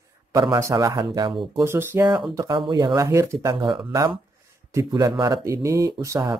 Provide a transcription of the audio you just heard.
permasalahan kamu. Khususnya untuk kamu yang lahir di tanggal 6 di bulan Maret ini, usahakan.